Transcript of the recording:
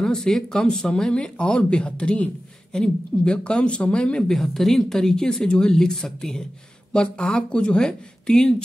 से कम समय में और बेहतरीन, यानी कम समय में बेहतरीन तरीके से जो है लिख सकते हैं। बस आपको जो है 3